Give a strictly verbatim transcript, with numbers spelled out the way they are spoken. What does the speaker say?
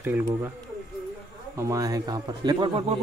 Tell cobra हम आए हैं कहाँ पर? ले पकड़ पकड़।